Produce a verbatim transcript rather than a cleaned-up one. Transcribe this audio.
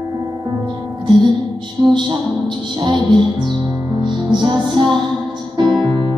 Gdybyś musiał dzisiaj biec za sad.